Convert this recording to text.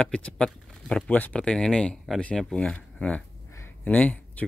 Lebih cepat berbuah seperti ini nih kondisinya bunga. Nah, ini juga.